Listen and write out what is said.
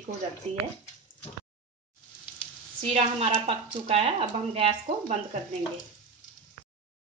हो जाती है। सीरा हमारा पक चुका है। अब हम गैस को बंद कर देंगे।